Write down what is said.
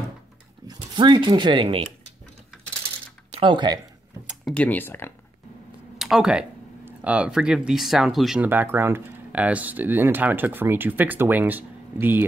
Freaking kidding me. Okay, give me a second. Okay, forgive the sound pollution in the background, as in the time it took for me to fix the wings, the